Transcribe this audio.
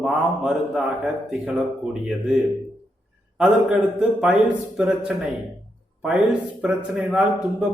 மருந்தாக திகழக்கூடியது. அதற்கடுத்து பைல்ஸ் பிரச்சனை. பைல்ஸ் பிரச்சனையினால் துன்ப.